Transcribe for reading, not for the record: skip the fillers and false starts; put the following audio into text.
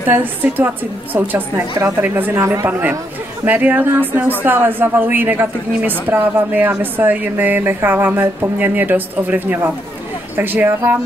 Té situaci současné, která tady mezi námi panuje. Média nás neustále zavalují negativními zprávami a my se jimi necháváme poměrně dost ovlivňovat. Takže já vám